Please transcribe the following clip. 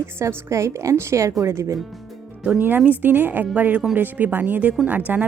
Subscribe and share করে দিবেন। তো নিরামিষ দিনে একবার এরকম রেসিপি বানিয়ে দেখুন আর জানাবেন।